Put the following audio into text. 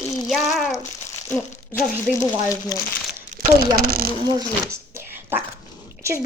І я, ну, завжди буваю в ньому, коли є можливість. Так.